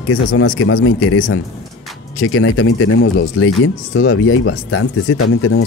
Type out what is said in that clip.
Que esas son las que más me interesan. Chequen, ahí también tenemos los Legends. Todavía hay bastantes, ¿eh? También tenemos